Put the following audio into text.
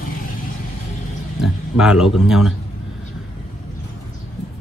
Nè, ba lỗ gần nhau nè.